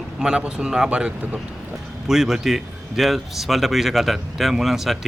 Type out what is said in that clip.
मनापासून आभार व्यक्त करतो. पोलीस भरती ज्या स्पर्धा परीक्षा करतात त्या मुलांसाठी.